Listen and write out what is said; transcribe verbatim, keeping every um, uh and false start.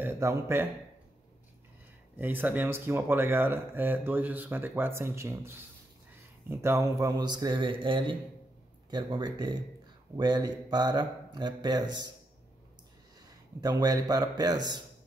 É, dá um pé. E aí sabemos que uma polegada é dois vírgula cinquenta e quatro centímetros. Então vamos escrever L, quero converter o L para é, pés. Então o L para pés.